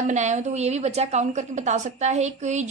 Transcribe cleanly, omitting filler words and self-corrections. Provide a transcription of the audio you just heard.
बनाया हूँ, तो ये भी बच्चा काउंट करके बता सकता है कि।